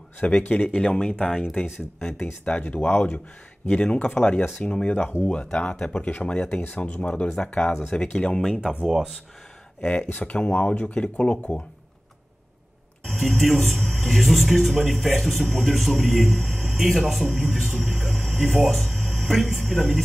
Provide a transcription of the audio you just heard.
Você vê que ele aumenta a intensidade do áudio e ele nunca falaria assim no meio da rua, tá? Até porque chamaria a atenção dos moradores da casa. Você vê que ele aumenta a voz. Isso aqui é um áudio que ele colocou. Que Deus, que Jesus Cristo manifeste o seu poder sobre ele. Eis a nossa humilde súplica. E vós, príncipe da